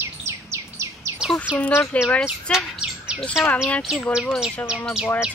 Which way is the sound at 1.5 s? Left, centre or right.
Centre.